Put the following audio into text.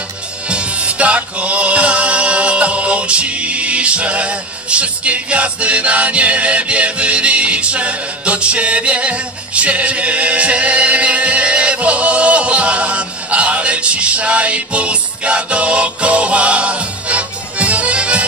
W taką ciszę wszystkie gwiazdy na niebie wyliczę. Do ciebie, ciebie, ciebie wołam, ale cisza i pustka dookoła.